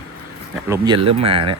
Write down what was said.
เนี่ยลมเย็นเริ่มมาเนี่ย